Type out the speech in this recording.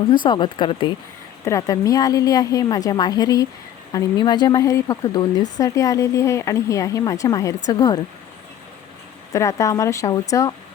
स्वागत करते. तर आता मी आलेली आहे माझ्या माहेरी आणि मी माझ्या माहेरी फक्त 2 दिवसासाठी आलेली आहे आणि हे आहे माझ्या माहेरचं घर. तर आता आम्हाला शाहूचं.